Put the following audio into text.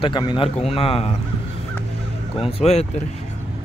Caminar con un suéter.